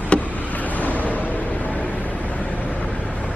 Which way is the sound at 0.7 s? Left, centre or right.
Left.